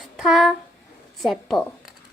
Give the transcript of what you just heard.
스타 제퍼.